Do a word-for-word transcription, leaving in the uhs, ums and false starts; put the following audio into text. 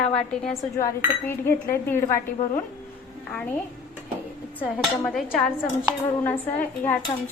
ह्या वाटीने असं ज्वारीचं पीठ घेतलंय दीड वाटी भरून आणि ह्याच्यामध्ये चार चमचे भरून असं ह्या चमचे.